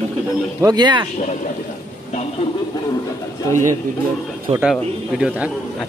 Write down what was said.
हो गया। तो ये वीडियो छोटा वीडियो था।